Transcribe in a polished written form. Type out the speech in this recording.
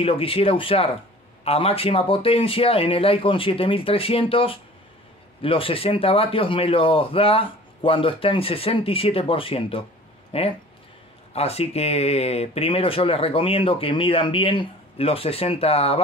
Lo quisiera usar a máxima potencia en el Aikon 7300, los 60 vatios me los da cuando está en 67%, ¿eh? Así que primero yo les recomiendo que midan bien los 60